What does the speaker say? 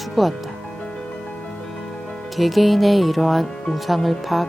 추구한다. 개개인의 이러한 우상을 파악.